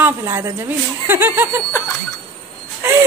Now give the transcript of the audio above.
फैलाए तो जमीन।